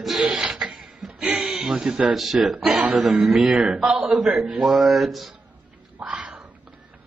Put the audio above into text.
Look at that shit onto the mirror. All over. What? Wow.